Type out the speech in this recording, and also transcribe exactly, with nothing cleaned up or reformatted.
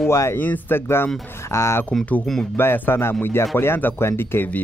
Wa Instagram uh, kumtuhumu vibaya sana Mwijaku. Alianza kuandika hivi.